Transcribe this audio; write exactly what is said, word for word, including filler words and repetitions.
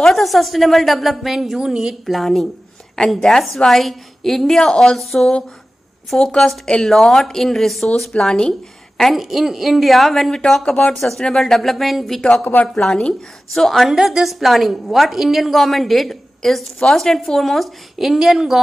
For the sustainable development, you need planning, and that's why India also focused a lot in resource planning. And in India, when we talk about sustainable development, we talk about planning. So under this planning, what Indian government did is, first and foremost, Indian government